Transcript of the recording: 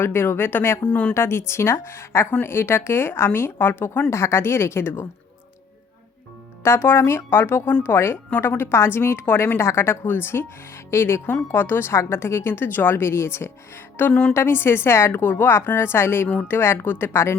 বেরোবে। তো আমি এখন নুনটা দিচ্ছি না, এখন এটাকে আমি অল্পক্ষণ ঢাকা দিয়ে রেখে দেবো। তারপর আমি অল্পক্ষণ পরে, মোটামুটি 5 মিনিট পরে আমি ঢাকাটা খুলছি। এই দেখুন কত শাকটা থেকে কিন্তু জল বেরিয়েছে। তো নুনটা আমি শেষে অ্যাড করব, আপনারা চাইলে এই মুহূর্তেও অ্যাড করতে পারেন।